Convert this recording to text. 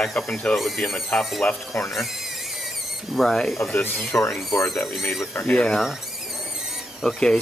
Back up until it would be in the top left corner. Right. Of this shortened board that we made with our hands. Yeah. Okay,